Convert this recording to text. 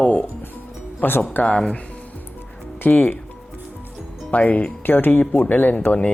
ประสบการณ์ ที่ ไปเที่ยวที่ญี่ปุ่นได้เลนส์ตัวนี้